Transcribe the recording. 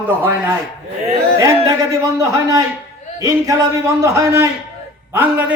হয় নাই, ব্যাংক ডাকাতি বন্ধ হয় নাই, ইনকিলাবি বন্ধ হয় নাই। বাংলাদেশ।